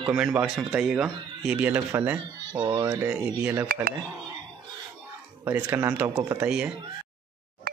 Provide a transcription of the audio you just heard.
Comment box में बताइएगा। ये भी अलग फल है और ये भी अलग फल है और इसका नाम तो आपको पता ही है।